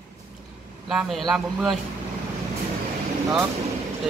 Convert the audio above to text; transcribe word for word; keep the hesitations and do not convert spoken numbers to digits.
Lam này lam bốn mươi. Đó.